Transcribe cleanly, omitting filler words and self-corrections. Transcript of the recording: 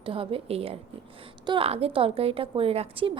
হবে এই আর কি। তো আগে তরকারিটা করে রাখছি।